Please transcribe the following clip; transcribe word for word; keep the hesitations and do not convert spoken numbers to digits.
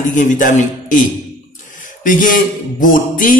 Li gen vitamine E. Li gen bote.